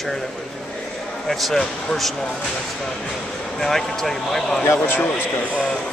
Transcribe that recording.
Share that with you. That's personal. That's not. Now I can tell you my body. Yeah, what's yours, Coach?